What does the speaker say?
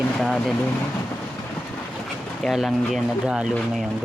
Pintada dun. Kaya lang diyan naghalo ngayon.